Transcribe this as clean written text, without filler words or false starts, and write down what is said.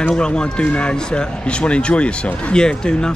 And all I want to do now is... You just want to enjoy yourself? Yeah, do nothing.